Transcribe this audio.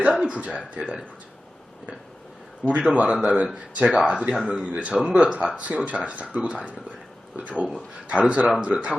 대단히 부자예요. 대단히 부자. 예. 우리로 말한다면 제가 아들이 한 명 있는데 전부 다 승용차 하나씩 다 끌고 다니는 거예요. 좋은 거. 다른 사람들은 타고